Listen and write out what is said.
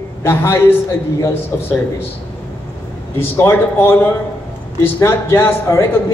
The highest ideals of service. This Court of Honor is not just a recognition.